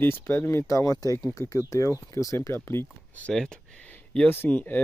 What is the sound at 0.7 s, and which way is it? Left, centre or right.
Speech, left.